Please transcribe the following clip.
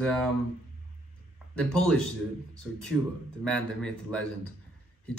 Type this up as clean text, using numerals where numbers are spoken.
The Polish dude, so Kuba, the man, the myth, the legend, he